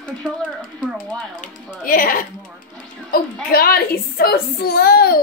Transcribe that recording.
Controller for a while, but Yeah. Anymore. Oh god, he's so slow!